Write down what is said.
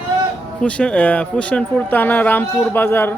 হোসেনপুর থানা, রামপুর বাজার।